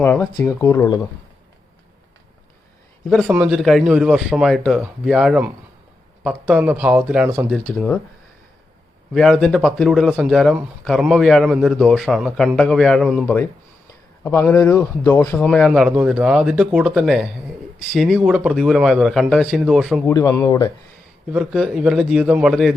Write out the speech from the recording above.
ചിങ്ങക്കൂറിലുള്ളത്. ഇവരെ സംബന്ധിച്ചിട്ട് കഴിഞ്ഞ ഒരു വർഷമായിട്ട് വ്യാഴം 10 എന്ന ഭാവത്തിലാണ് സഞ്ചരിച്ചിരുന്നത്. വ്യാഴത്തിന്റെ 10ലൂടെയുള്ള സഞ്ചാരം കർമ്മവ്യാഴം എന്നൊരു ദോഷമാണ്, കണ്ടക വ്യാഴം എന്നും പറയും. അപ്പോൾ അങ്ങനെ ഒരു ദോഷ സമയമാണ് നടന്നു വന്നിരുന്നത്. അതിന്റെ കൂടെ തന്നെ ശനി കൂടെ പ്രതികൂലമായതോടെ, കണ്ടകശനി ദോഷം കൂടി വന്നതോടെ ഇവരുടെ ജീവിതം വളരെയധികം